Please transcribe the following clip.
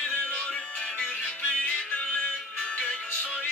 Y repítele que yo soy.